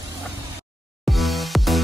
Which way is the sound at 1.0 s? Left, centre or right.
Centre.